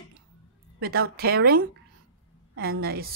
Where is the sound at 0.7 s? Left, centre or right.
Right.